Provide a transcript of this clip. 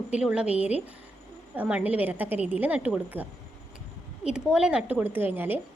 മുട്ടിലുള്ള വേര് മണ്ണിൽ വരത്തക്ക രീതിയിൽ നട്ടു കൊടുക്കുക. ഇതുപോലെ നട്ടു കൊടുത്തു കഴിഞ്ഞാൽ.